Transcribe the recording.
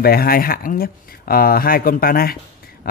Về hai hãng nhé, hai con Pana.